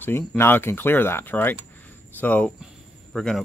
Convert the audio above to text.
See, now I can clear that, right? So we're gonna